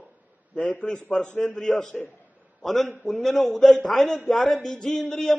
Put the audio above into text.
જ્યાં એકલી સ્પર્શેન્દ્રિય હશે. અનંત પુણ્યનો ઉદય થાય ને ત્યારે બીજી ઇન્દ્રિય.